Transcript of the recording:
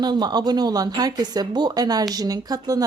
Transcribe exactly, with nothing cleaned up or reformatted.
Kanalıma abone olan herkese bu enerjinin katlanarak